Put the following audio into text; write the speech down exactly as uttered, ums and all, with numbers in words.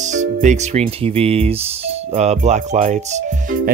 Big screen T Vs, uh, black lights. And